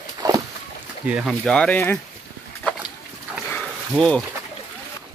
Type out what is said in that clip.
ये हम जा रहे हैं वो।